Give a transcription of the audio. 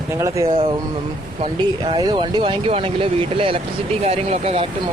നിങ്ങൾ വണ്ടി, അതായത് വണ്ടി വാങ്ങിക്കുവാണെങ്കിൽ വീട്ടിലെ ഇലക്ട്രിസിറ്റി കാര്യങ്ങളൊക്കെ കറക്റ്റ്.